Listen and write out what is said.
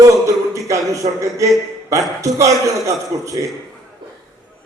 অন্তর্বর্তীকালীন সরকারকে ব্যর্থ করার জন্য কাজ করছে।